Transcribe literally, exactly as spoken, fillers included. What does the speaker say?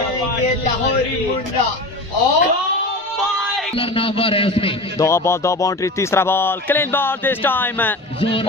ये लाहौरी मुंडा। नामवर है उसमें। दो बॉल दो बाउंड्री, तीसरा ball clean ball this time. जोर।